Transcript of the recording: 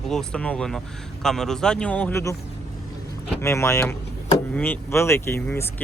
Було встановлено камеру заднього огляду. Ми маємо великий міський.